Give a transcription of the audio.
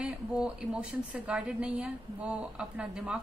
वो इमोशन से गाइडेड नहीं है, वो अपना दिमाग।